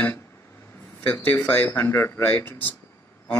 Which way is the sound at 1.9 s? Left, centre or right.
Left.